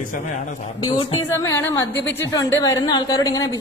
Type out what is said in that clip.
Duty സമയമാണ്, മദ്യപിച്ചിട്ടുണ്ട്, വരുന്ന ആൾക്കാരോട് ഇങ്ങനെ.